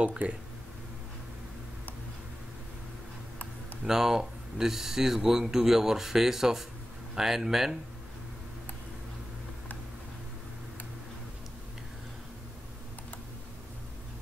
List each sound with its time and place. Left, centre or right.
0.0 s speech: right
3.8 s speech: centre